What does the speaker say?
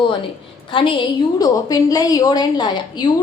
అని. కానీ ఈవుడు పెండ్లై 7 ఏండ్లాయ. ఈవుడు.